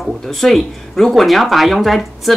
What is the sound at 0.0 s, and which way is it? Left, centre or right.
Speech, centre.